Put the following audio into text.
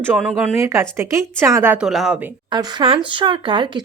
জনগণের কাছ থেকেই চাঁদা তোলা হবে। আর ফ্রান্স সরকার।